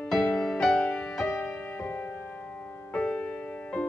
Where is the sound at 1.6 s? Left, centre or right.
Left.